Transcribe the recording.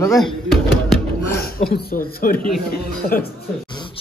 Oh, so sorry.